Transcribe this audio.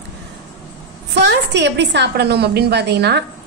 first எப்படி சாப்பிடணும் அப்படின்னு பார்த்தீங்கன்னா,